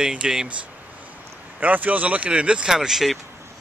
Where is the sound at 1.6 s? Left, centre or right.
Right; by 3.1 s centre.